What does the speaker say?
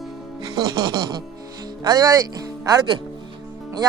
മതി മതി, അടുക്ക്.